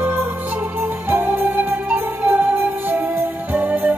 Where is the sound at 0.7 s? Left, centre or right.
Right.